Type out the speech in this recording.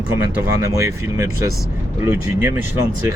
Komentowane moje filmy przez ludzi niemyślących.